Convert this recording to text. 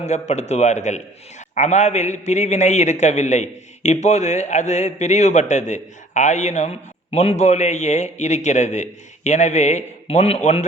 படுத்துவார்கள். அமாவில் பிரிவினை இருக்கவில்லை. இப்போது அது பிரிவுபட்டது. ஆயினும் முன்போலேயே இருக்கிறது. எனவே முன்.